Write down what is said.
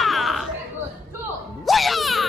Good. Two.